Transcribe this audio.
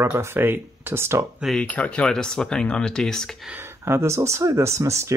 Rubber feet to stop the calculator slipping on a desk. There's also this mysterious